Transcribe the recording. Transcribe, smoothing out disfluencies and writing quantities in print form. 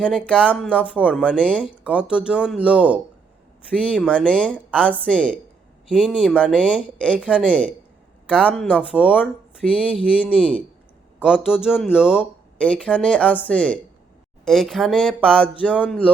এখানে কাম নফর মানে কতজন লোক, ফি মানে আছে, হিনি মানে এখানে, কাম নফর ফি হিনি কতজন লোক এখানে আছে। এখানে পাঁচজন।